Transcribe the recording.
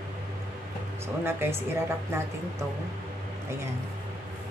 So, una guys, irarap natin to. Ayan.